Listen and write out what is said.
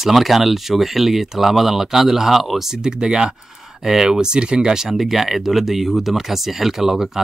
Islamarkaana la joogo xilligii tallaabadan la qaadi lahaa oo si deg deg ah wasiirkan gaashaandhigga ee dowladda Yuhuudda markaasi xilka looga qaadi.